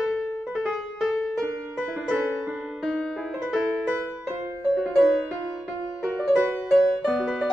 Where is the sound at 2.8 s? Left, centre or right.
Centre.